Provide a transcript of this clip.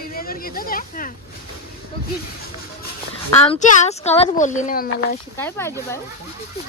आमची आज कवाच बोलली नाही आम्हाला अशी. काय पाहिजे बाई?